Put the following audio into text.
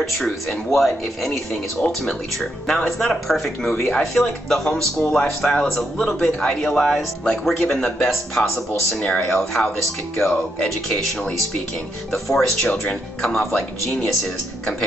Truth and what, if anything, is ultimately true. Now, it's not a perfect movie. I feel like the homeschool lifestyle is a little bit idealized. Like, we're given the best possible scenario of how this could go, educationally speaking. The forest children come off like geniuses compared